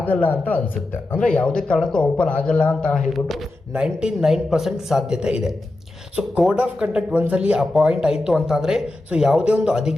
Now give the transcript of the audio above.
ಆಗಲ್ಲ ಅಂತ ಅನಿಸುತ್ತೆ. ಅಂದರೆ ಯಾವುದೇ ಕಾರಣಕ್ಕೂ ಓಪನ್ ಆಗಲ್ಲ ಅಂತ ಹೇಳ್ಬಿಟ್ಟು 99% ಸಾಧ್ಯತೆ ಇದೆ. So code of conduct ಒಂದ್ಸಲಿ ಅಪಾಯಿಂಟ್ ಆಯಿತು ಅಂತಂದರೆ, ಸೊ ಯಾವುದೇ ಒಂದು ಅಧಿಕಾರ.